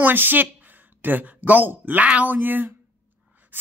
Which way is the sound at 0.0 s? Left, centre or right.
Right.